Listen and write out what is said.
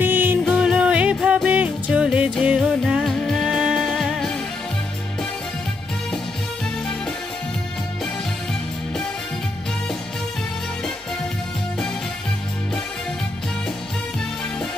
দিনগুলো এভাবে চলে যেও না।